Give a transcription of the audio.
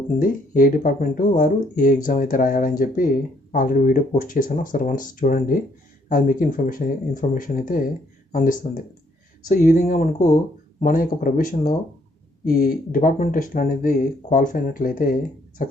అవుతుంది. ఏ డిపార్ట్మెంటు వారు ఏ ఎగ్జామ్ అయితే రాయాలని చెప్పి already video post చేశాను, ఒకసారి వన్స్ చూడండి, అది మీకు ఇన్ఫర్మేషన్ అయితే అందిస్తుంది. సో ఈ విధంగా మనకు మన యొక్క ప్రొబేషన్లో ఈ డిపార్ట్మెంట్ టెస్ట్లు అనేది క్వాలిఫై అయినట్లయితే.